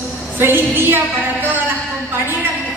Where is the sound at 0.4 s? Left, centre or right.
Right.